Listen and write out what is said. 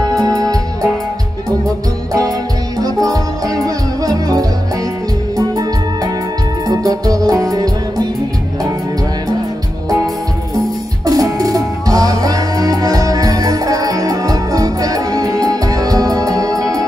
Y como tonto olvido todo y vuelvo a buscar de ti. Y junto a todo se va mi vida, se va el amor. Arráncame de tajo tu cariño.